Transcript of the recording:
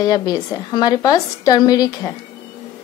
या बेस है। हमारे पास टर्मरिक है।